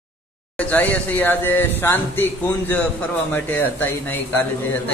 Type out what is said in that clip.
જઈએ છીએ આજે શાંતિ કુંજ ફરવા માટે. હતા એ નહીં, કાલે જે હતા.